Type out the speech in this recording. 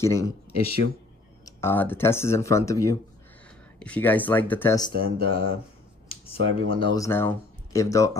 Heating issue. The test is in front of you. If you guys like the test, and so everyone knows now, if the